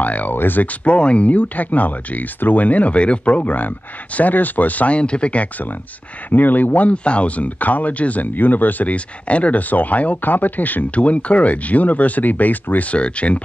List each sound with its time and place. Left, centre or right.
0.0 s speech: left